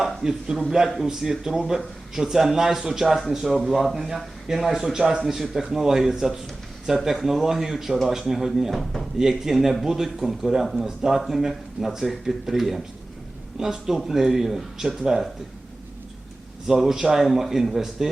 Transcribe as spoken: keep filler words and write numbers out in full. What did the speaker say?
І трублять у всі труби, що це найсучасніше обладнання і найсучасніші технології. Це, це технології вчорашнього дня, які не будуть конкурентноздатними на цих підприємствах. Наступний рівень, четвертий. Залучаємо інвестиції.